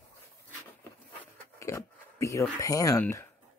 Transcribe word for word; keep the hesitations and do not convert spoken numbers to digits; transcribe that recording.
Got beat up hand.